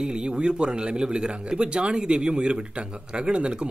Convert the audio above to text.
உயிர் போற நிலைமையில விழுகிறாங்க. இப்போ ஜானகி தேவியும் உயிர் விட்டுட்டாங்க. ரகுநந்தனுக்கு.